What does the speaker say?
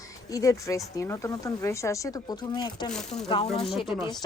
ঈদের ড্রেস নিয়ে। নতুন নতুন ড্রেস আসে, তো প্রথমে একটা নতুন গাউন আসে, এটা দিয়ে।